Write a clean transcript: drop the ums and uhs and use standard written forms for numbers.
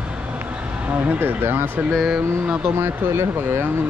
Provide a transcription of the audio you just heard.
Gente, déjame hacerle una toma a esto de lejos para que vean.